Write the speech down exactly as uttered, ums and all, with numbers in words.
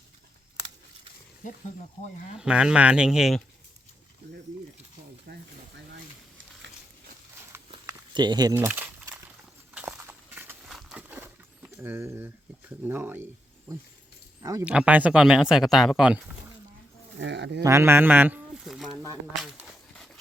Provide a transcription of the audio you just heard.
เฮ็ดเพิ่งนะคอยหา หมานหมานเฮงเฮง เริ่มนี่แหละก็คอยไปไปไว้ เจเห็นเหรอ เออเห็ดเพิ่งน้อยโอ้ยเอาอยู่ เอาไปซะก่อนแม่เอาใส่กระตาไปก่อน เออเอาเด้อ หมานหมานหมาน ถูกมานมานมา